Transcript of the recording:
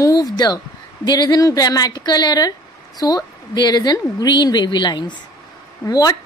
Move the. There is a grammatical error, so there is a green wavy lines. What